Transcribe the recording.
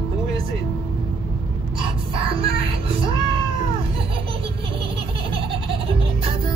Who is it? It's someone.